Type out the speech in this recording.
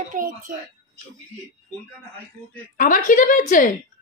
আবার খিদে পেয়েছে?